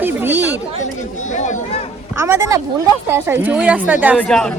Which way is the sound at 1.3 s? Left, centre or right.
Left.